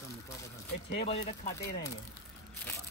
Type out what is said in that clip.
ये 6 बजे तक खाते ही रहेंगे।